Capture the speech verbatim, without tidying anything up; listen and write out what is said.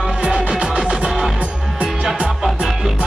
Shut up and